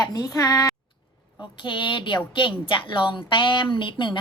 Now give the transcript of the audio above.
บนี้ค่ะ โอเค เดี๋ยวเก่งจะลองแต้มนิดนึงนะ